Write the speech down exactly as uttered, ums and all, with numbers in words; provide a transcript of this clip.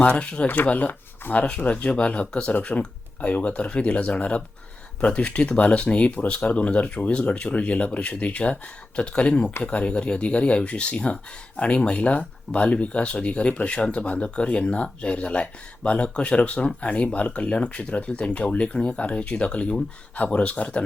महाराष्ट्र राज्य बाल महाराष्ट्र राज्य बाल हक्क संरक्षण आयोगातर्फे दिला जाणारा प्रतिष्ठित बालस्नेही पुरस्कार दोन हजार चोवीस गडचिरोली जिल्हा परिषदेच्या तत्कालीन मुख्य कार्यकारी अधिकारी आयुषी सिंह आणि महिला बाल विकास अधिकारी प्रशांत भांदकर यांना जाहीर झाला आहे. बालहक्क संरक्षण आणि बालकल्याण क्षेत्रातील त्यांच्या उल्लेखनीय कार्याची दखल घेऊन हा पुरस्कार त्यांना.